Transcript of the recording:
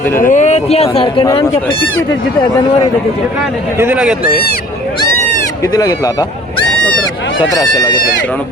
दिलेलं आहे. त्यासारखं नाही आमच्या किती जनावर आहे त्याच्या. कितीला घेतलं हे? कितीला घेतला आता? 1700ला घेतलं मित्रांनो.